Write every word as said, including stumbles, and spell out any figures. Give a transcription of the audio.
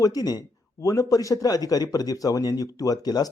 वतीने वनपरिक्षेत्र अधिकारी प्रदीप चव्हाण यांनी युक्तिवाद केला.